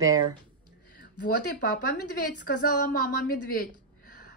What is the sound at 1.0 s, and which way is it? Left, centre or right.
A woman's voice, left.